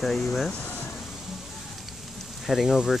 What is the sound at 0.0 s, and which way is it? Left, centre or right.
Speech, centre.